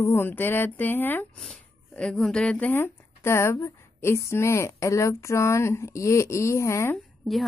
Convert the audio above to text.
घूमते रहते हैं। तब इसमें इलेक्ट्रॉन ये ई है, ये।